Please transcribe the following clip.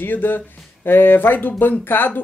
Vai do bancado.